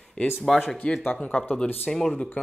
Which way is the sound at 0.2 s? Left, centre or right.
Left.